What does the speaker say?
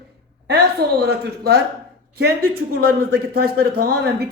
En son olarak çocuklar, kendi çukurlarınızdaki taşları tamamen